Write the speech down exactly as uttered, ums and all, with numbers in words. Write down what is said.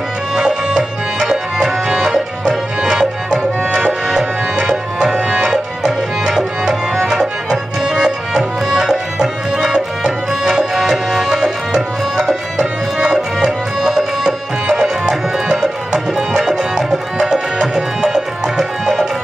(no speech)